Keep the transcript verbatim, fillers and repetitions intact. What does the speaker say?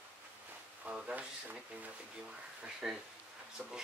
Oh, that was just a nickname that they gave her. Supposed.